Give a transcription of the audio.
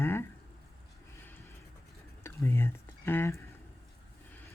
Tu jest E.